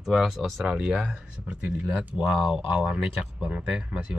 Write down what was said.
Wales, Australia. Seperti dilihat, wow, awannya cakep banget ya, masih.